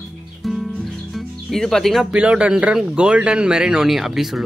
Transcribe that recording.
இது பார்த்தீங்கன்னா பிலோடென்ட்ரன் கோல்டன் மெரினோனி அப்படி சொல்லுவாங்க.